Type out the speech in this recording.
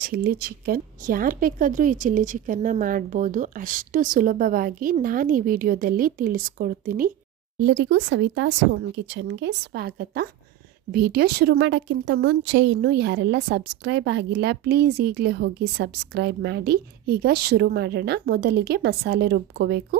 Chilli chicken ಯಾರು ಬೇಕಾದರೂ ಈ ಚಿಲ್ಲಿ ಚಿಕನ್ನ ಮಾಡ್ಬೋದು. ಅಷ್ಟು ಸುಲಭವಾಗಿ ನಾನು ಈ ವಿಡಿಯೋದಲ್ಲಿ ತಿಳಿಸ್ಕೊಡ್ತೀನಿ. ಎಲ್ಲರಿಗೂ ಸವಿತಾಸ್ ಹೋಮ್ ಕಿಚನ್ಗೆ ಸ್ವಾಗತ. ವಿಡಿಯೋ ಶುರು ಮಾಡೋಕ್ಕಿಂತ ಮುಂಚೆ ಇನ್ನೂ ಯಾರೆಲ್ಲ ಸಬ್ಸ್ಕ್ರೈಬ್ ಆಗಿಲ್ಲ, ಪ್ಲೀಸ್ ಈಗಲೇ ಹೋಗಿ ಸಬ್ಸ್ಕ್ರೈಬ್ ಮಾಡಿ. ಈಗ ಶುರು ಮಾಡೋಣ. ಮೊದಲಿಗೆ ಮಸಾಲೆ ರುಬ್ಕೋಬೇಕು.